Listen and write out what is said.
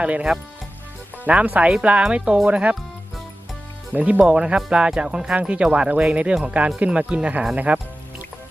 เลยนะครับ น้ำใสปลาไม่โตนะครับ เหมือนที่บอกนะครับ ปลาจะค่อนข้างที่จะหวาดระแวงในเรื่องของการขึ้นมากินอาหารนะครับ